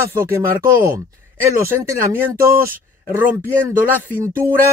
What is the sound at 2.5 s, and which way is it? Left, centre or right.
Speech, right.